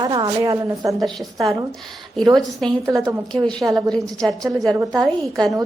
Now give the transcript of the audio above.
ఆలయాలను సందర్శిస్తారు. ఈరోజు స్నేహితులతో ముఖ్య విషయాల గురించి చర్చలు జరుగుతాయి. ఇక.